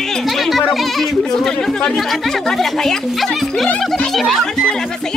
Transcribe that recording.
Wani bara kun fi.